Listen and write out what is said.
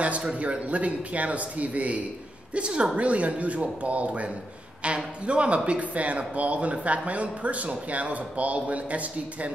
Estrade here at Living Pianos TV. This is a really unusual Baldwin, and you know I'm a big fan of Baldwin. In fact, my own personal piano is a Baldwin SD10